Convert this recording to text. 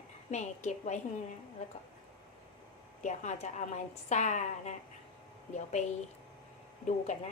แม่เก็บไว้หื้อนะ แล้วก็ เดี๋ยวเฮาจะเอามาซ่านะ เดี๋ยวไปดูกั๋นนะ